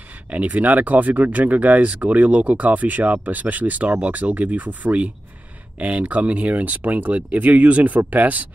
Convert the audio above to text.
And if you're not a coffee drinker, guys, go to your local coffee shop, especially Starbucks. They'll give you for free. And come in here and sprinkle it. If you're using for pests,